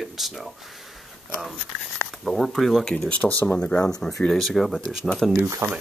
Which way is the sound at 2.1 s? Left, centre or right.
Centre.